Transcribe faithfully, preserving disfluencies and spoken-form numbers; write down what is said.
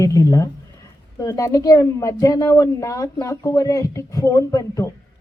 ಇರಲಿಲ್ಲ. ನನಗೆ ಮಧ್ಯಾಹ್ನ ಒಂದು ನಾಲ್ಕು ನಾಲ್ಕೂವರೆ ಅಷ್ಟಕ್ಕೆ ಫೋನ್ ಬಂತು.